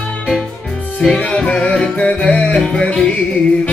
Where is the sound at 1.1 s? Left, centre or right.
Left.